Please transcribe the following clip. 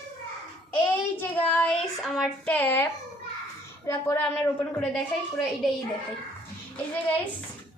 এই যে গাইস আমার ট্যাব, তারপরে আমরা ওপেন করে দেখাই, পুরো এটাই দেখাই। এই যে গাইস।